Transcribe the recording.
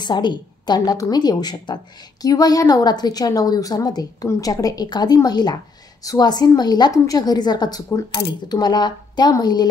साडी त्यांना तुम्ही देऊ शकतात. किंवा ह्या नवरात्रीच्या 9 दिवसांमध्ये तुमच्याकडे एखादी महिला, सुवासीन महिला तुमच्या घरी जर का चुकून आली तर तुम्हाला त्या महिलेला